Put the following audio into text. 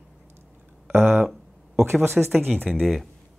O que vocês têm que entender